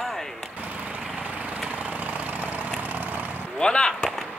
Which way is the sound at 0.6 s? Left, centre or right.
Right.